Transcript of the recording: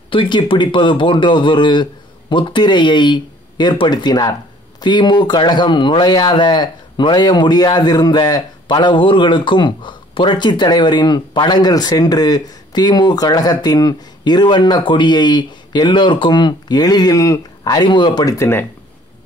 தூக்கி பிடிப்பது போன்றதொரு முத்திரையை ஏற்படுத்தினார். திமுக கழகம் நுழைய முடியாதிருந்த பல ஊர்களுக்கும் புரட்சித் தலைவரின் படங்கள் சென்று திமுக கழகத்தின் இருவண்ண கொடியை எல்லோருக்கும் எளிதில் அறிமுகப்படுத்தின.